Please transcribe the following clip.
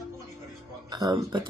But